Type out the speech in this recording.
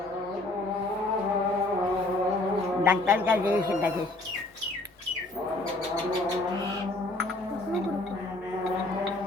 Doctor কাছে এসে দেখে।